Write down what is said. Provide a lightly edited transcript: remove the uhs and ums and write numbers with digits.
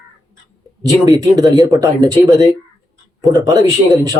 ஜின்னுடைய தீண்டுதல் ஏற்பட்டால் என்ன செய்வது போன்ற பல விஷயங்கள் இன்ஷா.